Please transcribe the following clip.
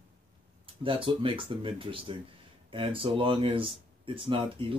That's what makes them interesting. And so long as it's not